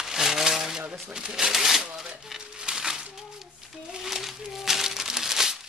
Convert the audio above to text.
Oh, I know this one too. I love it.